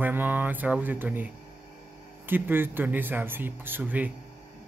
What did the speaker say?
Vraiment, ça va vous étonner. Qui peut donner sa vie pour sauver?